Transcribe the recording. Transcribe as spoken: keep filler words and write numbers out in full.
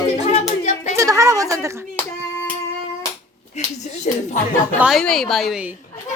할아버지 옆에. 현채도 할아버지한테 가. My way, my way.